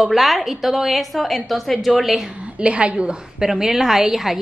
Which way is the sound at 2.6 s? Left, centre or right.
Right.